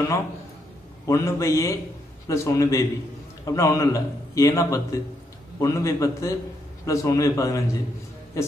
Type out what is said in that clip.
1 by A plus 1 by B அப்படின்னா ஒன்றும் இல்லை, ஏன்னா 10, 1 by 10 plus 1 by 15.